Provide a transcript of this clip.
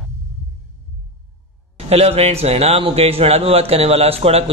Hello friends, मेरा नाम मुकेश और आज मैं बात करने वाला स्कोडा।